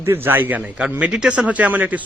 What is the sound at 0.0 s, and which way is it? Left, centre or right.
Speech, right.